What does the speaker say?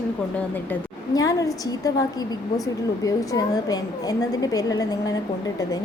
കൊണ്ടുവന്നിട്ടത്. ഞാനൊരു ചീത്ത വാക്ക് ഈ ബിഗ് ബോസ് വീട്ടിൽ ഉപയോഗിച്ചു എന്നതിന്റെ പേരിലല്ലേ നിങ്ങളെന്നെ കൊണ്ടിട്ടത്.